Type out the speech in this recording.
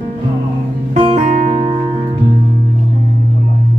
(no speech)